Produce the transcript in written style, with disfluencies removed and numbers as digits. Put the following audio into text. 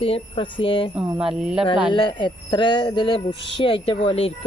പ്രസിയെ. നല്ല നല്ല എത്ര ഇതില് ബുഷിയായിട്ട് പോലെ ഇരിക്കും.